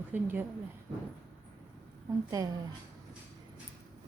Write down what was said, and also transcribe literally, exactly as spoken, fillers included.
ขึ้นเยอะเลย ตั้งแต่